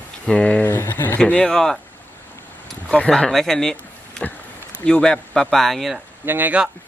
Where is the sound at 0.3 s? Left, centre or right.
Centre.